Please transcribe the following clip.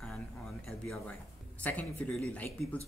and on LBRY. Second, if you really like people's